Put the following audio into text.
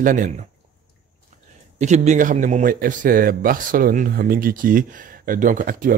Laneen équipe bi nga xam ne moom mooy FC Barcelone mi ngi ci donc actuellement.